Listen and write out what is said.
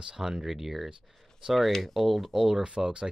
100 years. Sorry, older folks, I